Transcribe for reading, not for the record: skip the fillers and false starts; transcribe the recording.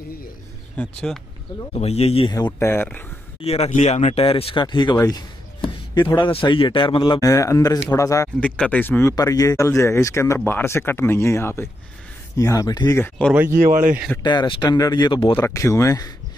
अच्छा तो भैया ये है वो टायर, ये रख लिया हमने टायर इसका, ठीक है भाई। ये थोड़ा सा सही है टायर, मतलब अंदर से थोड़ा सा दिक्कत है इसमें भी, पर ये चल जाएगा, इसके अंदर बाहर से कट नहीं है यहाँ पे, ठीक है। और भाई ये वाले टायर स्टैंडर्ड ये तो बहुत रखे हुए हैं।